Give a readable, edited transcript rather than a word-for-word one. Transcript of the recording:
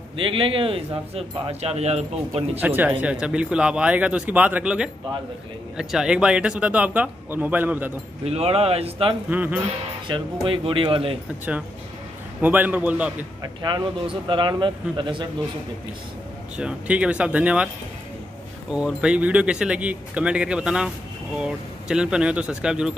देख लेंगे हिसाब से 5-4 हजार रुपये ऊपर नीचे। अच्छा, बिल्कुल, आप आएगा तो उसकी बात रख लोगे? बात रख लेंगे। अच्छा, एक बार एड्रेस बता दो आपका और मोबाइल नंबर बता दो। भीलवाड़ा राजस्थान, शरबू भाई घोड़ी वाले। अच्छा, मोबाइल नंबर बोल दो आपके। 9829363235। अच्छा ठीक है भाई साहब, धन्यवाद। और भाई वीडियो कैसे लगी कमेंट करके बताना, और चैनल पर नए हो तो सब्सक्राइब जरूर।